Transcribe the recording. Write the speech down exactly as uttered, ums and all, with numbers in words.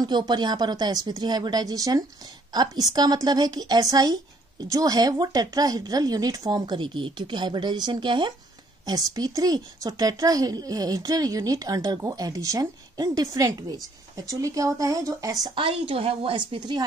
के ऊपर यहाँ पर होता है S P three hybridisation. अब इसका मतलब है कि एस आई जो है वो tetrahedral unit form करेगी, क्योंकि हाइब्रिडाइजेशन क्या है S P three. So tetrahedral unit undergo addition in different ways. Actually क्या होता है, जो एस आई जो है वो S P three.